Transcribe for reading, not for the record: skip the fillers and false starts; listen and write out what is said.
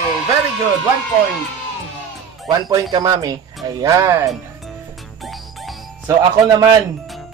Very good. 1 point. 1 point ka, Mami. Ayan. So, ako naman.